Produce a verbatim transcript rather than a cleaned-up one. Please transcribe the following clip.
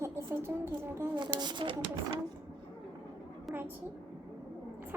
입술좀, 개절개, 요도호수, 배불선, 갈취.